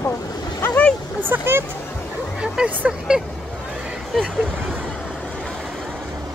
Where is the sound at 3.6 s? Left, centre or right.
Centre.